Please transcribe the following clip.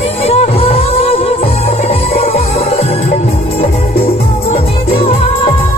कहोगे भी सामने तो।